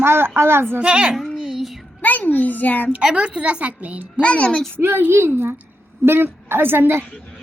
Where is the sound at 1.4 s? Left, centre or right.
Centre.